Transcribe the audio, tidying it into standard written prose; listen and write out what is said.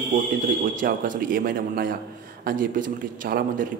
14th వచ్చే అవకాశాలు ఏమైనా ఉన్నాయా అని చెప్పేసి మనకి చాలామంది.